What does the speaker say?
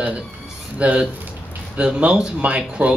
The most micro.